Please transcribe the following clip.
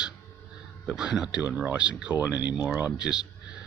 But we're not doing rice and corn anymore. I'm just